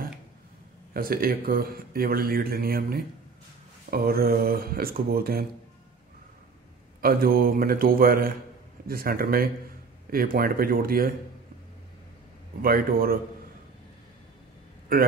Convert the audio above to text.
ऐसे एक ये वाली लीड लेनी है हमने और इसको बोलते हैं, जो मैंने दो वायर है जो सेंटर में ए पॉइंट पे जोड़ दिया है, वाइट और रेड।